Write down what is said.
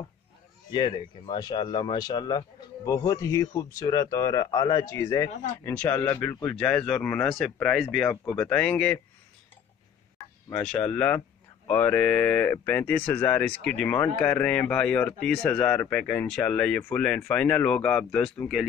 ये देखें माशाअल्लाह माशाअल्लाह, बहुत ही खूबसूरत और आला चीज़ है। इंशाअल्लाह बिल्कुल जायज़ और मुनासिब प्राइस भी आपको बताएंगे माशाअल्लाह। और 35,000 इसकी डिमांड कर रहे हैं भाई और 30,000 रुपये का इंशाअल्लाह ये full and final होगा आप दोस्तों के लिए।